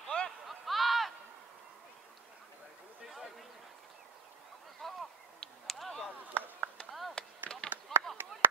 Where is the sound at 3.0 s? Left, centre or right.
Centre.